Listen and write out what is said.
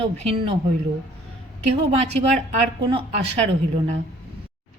ভিন্ন হইল। কেহ বাঁচিবার আর কোনো আশা রহিল না।